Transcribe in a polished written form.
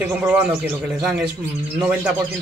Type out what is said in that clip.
Estoy comprobando que lo que les dan es un 90%